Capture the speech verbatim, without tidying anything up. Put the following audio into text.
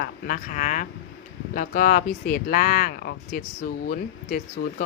ลับนะคะ แล้วก็พิเศษล่างออก เจ็ดสิบ เจ็ดสิบก็